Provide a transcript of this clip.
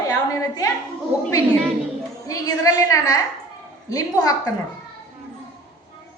ಯಾವ ನೀರೈತಿ? ಉಪ್ಪಿನ ನೀರು. ಈಗ ಇದರಲ್ಲಿ ನಾನು ಲಿಂಬು ಹಾಕ್ತೇನೆ ನೋಡಿ.